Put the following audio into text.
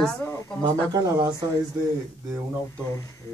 Mamá Calabaza es de un autor.